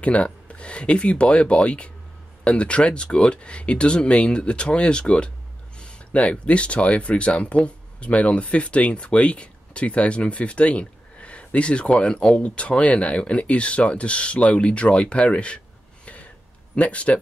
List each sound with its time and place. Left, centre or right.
0.0 s speech: left
5.8 s a sound: centre
6.4 s speech: centre
16.7 s speech: left